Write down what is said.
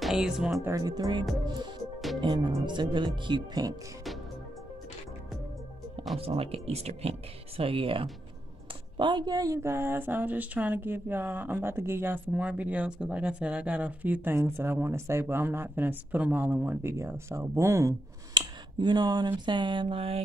I use 133, and it's a really cute pink. Also like an Easter pink. So yeah. But yeah, you guys, I was just trying to give y'all, I'm about to give y'all some more videos because like I said, I got a few things that I want to say, but I'm not going to put them all in one video. So boom. You know what I'm saying? Like,